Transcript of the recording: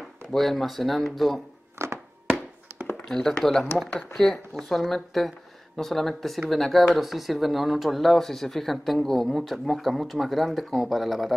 Voy almacenando el resto de las moscas que usualmente no solamente sirven acá, pero sí sirven en otros lados. Si se fijan, tengo muchas moscas mucho más grandes como para la patata.